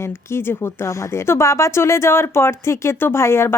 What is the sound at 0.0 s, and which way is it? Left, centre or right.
A woman's voice, left.